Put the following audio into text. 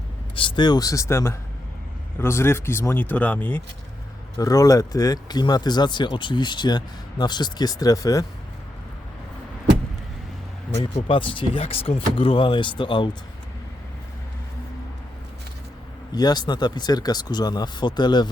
Z tyłu system rozrywki z monitorami, rolety, klimatyzacja oczywiście na wszystkie strefy. No i popatrzcie, jak skonfigurowane jest to auto. Jasna tapicerka skórzana, fotele.